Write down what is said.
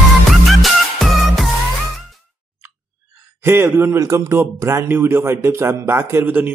Hey everyone, welcome to a brand new video of iTips. I'm back here with a new